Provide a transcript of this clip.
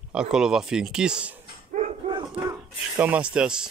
Acolo va fi închis. Și cam astea sunt.